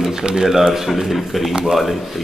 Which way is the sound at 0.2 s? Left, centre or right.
Right.